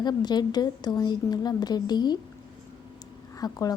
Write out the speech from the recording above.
Bread ತೊಗೊಂಡಿದ್ನಲ್ಲ, ಬ್ರೆಡ್ಡಿಗೆ ಹಾಕ್ಕೊಳಕ್ಕೆ.